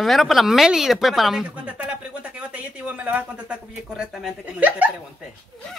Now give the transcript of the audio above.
Primero para Meli y después para... Tienes que contestar la pregunta que yo te hice y vos me la vas a contestar bien correctamente como yo te pregunté.